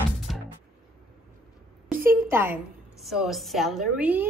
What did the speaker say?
Same time. So, celery.